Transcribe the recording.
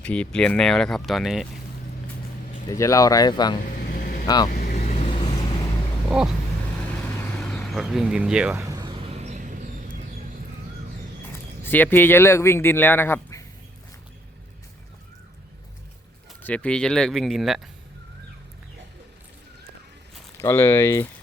พีเปลี่ยนแนวแล้วครับตอนนี้ เดี๋ยวจะเล่าอะไรให้ฟัง อ้าว โอ้ รถวิ่งดินเยอะว่ะ เสียพีจะเลิกวิ่งดินแล้วนะครับ เสียพีจะเลิกวิ่งดินแล้ว ก็เลย